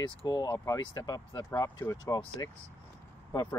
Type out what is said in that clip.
Is cool. I'll probably step up the prop to a 12.6, but for